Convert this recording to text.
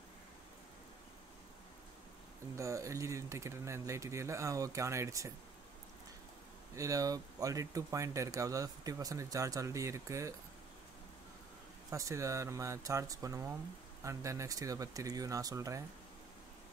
இந்த எல்இடி இண்டிகேட்டர்னு இந்த light எரியல. Okay, on ஆகிடுச்சு. இதில் ஆல்ரெடி 2 பாயிண்ட் இருக்குது, அதாவது 50% சார்ஜ் ஆல்ரெடி இருக்குது. ஃபஸ்ட் இதை நம்ம சார்ஜ் பண்ணுவோம். And then next இதை பற்றி ரிவ்யூ நான் சொல்கிறேன்.